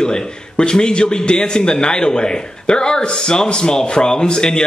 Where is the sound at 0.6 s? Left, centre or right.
Left.